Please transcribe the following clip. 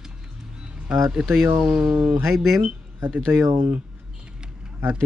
At ito yung high beam at ito yung ating